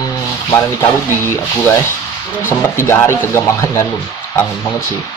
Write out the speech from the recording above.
Kemarin dicabut gigi aku guys, sempet 3 hari kagak makan gandum, kangen banget sih.